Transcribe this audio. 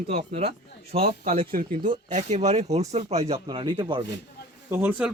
কিন্তু আপনারা সব কালেকশন কিন্তু একেবারে হোলসেল প্রাইসে আপনারা নিতে পারবেন। তো হোলসেল।